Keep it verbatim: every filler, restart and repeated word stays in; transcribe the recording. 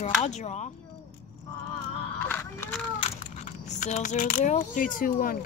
Draw, draw. Still zero zero. Three, two, one.